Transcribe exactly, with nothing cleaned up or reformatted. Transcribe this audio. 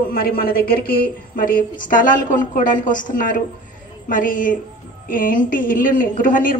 మరి మన దగ్గరికి మరి స్థలాలు కొనుక్కోవడానికి వస్తున్నారు. మరి ఇంటి ఇల్లు గృహ నిర్మాణ.